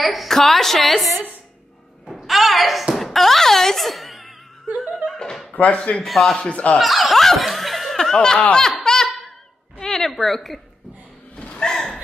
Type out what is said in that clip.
Cautious. Us. Us. Question cautious us. Oh, wow. And it broke.